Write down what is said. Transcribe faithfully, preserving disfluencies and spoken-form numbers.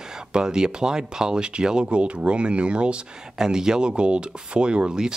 by the applied polished yellow gold Roman numerals and the yellow gold foil leaf.